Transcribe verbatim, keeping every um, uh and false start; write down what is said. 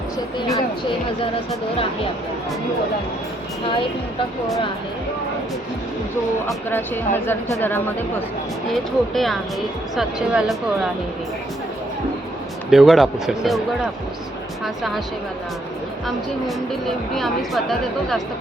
आठशे ते आठशे हजार असा दर आहे आपल्याला. हा एक मोठा फळ आहे जो अकराशे हजारच्या दरामध्ये बसतो. हे छोटे आहे, सातशेवालं फळ आहे हे. देवगड हापूस आहे सर. देवगड हापूस हा सहाशेवाला आहे. आमची होम डिलिव्हरी आम्ही स्वतः देतो जास्त.